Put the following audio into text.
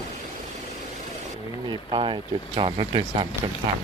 ตรงนี้มีป้ายจุดจอดรถโดยสารประจำทาง